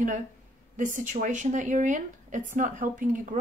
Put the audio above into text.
The situation that you're in, it's not helping you grow.